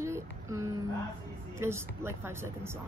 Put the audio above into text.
It's like 5 seconds long.